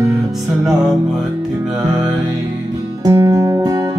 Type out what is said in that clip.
Salamat, Inay.